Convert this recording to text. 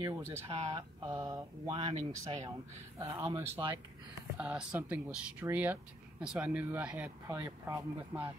Here was this high whining sound, almost like something was stripped. And so I knew I had probably a problem with my